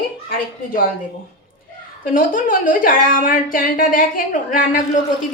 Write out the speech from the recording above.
আর একটু জল দেব। তো নতুন বন্ধু যারা আমার চ্যানেলটা দেখেন, রান্নাগুলো প্রতিদিন।